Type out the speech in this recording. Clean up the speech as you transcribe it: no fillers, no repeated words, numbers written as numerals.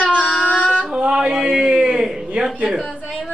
か？かわいい。似合ってる。ありがとうございます。